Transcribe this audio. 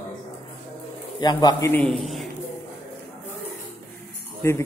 Yang bak ini. Ini.